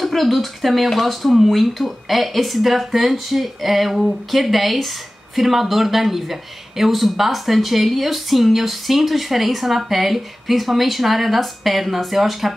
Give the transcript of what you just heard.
Outro produto que também eu gosto muito é esse hidratante, é o Q10 firmador da Nivea. Eu uso bastante ele e eu sinto diferença na pele, principalmente na área das pernas. Eu acho que a